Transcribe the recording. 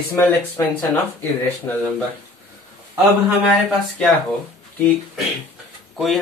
Decimal expansion of irrational number. अब हमारे पास क्या हो कि कोई।